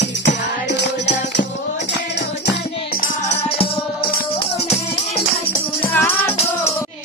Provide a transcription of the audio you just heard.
प्यारो लगो तेरो झनकारो, मैं मथुरा को।